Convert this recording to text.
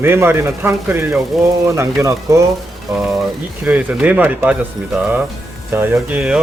4마리는 탕 끓이려고 남겨놨고 2kg에서 4마리 빠졌습니다. 자, 여기에요.